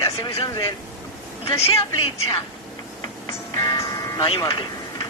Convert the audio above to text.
असे मी समजेन. जशी आपली इच्छा. नाही माते.